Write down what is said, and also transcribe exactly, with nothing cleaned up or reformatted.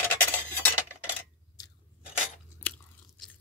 (no speech)